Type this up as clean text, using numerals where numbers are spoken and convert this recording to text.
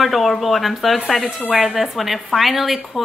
Adorable, and I'm so excited to wear this when it finally cools.